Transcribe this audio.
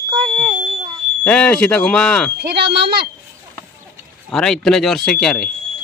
ए सीधा घुमा। फिर मामा। अरे इतने जोर से क्या रे?